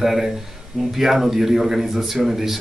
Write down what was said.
Un piano di riorganizzazione dei